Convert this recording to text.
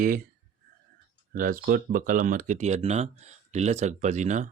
એ Rajkot બકાલા market યાર્ડના લીલા શાકભાજીના.